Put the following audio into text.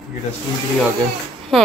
ये डस्टबिन के लिए आ गया।